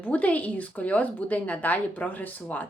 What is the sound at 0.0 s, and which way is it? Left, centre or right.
A woman's voice, left.